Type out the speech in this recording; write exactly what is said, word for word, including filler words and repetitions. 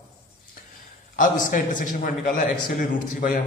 अब इसका intersection point निकाला, एक्स के लिए root three by.